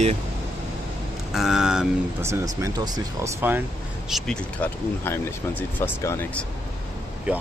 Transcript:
Was sind das, Mentos nicht rausfallen? Spiegelt gerade unheimlich, man sieht fast gar nichts. Ja.